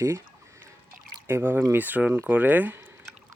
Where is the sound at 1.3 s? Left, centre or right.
Right.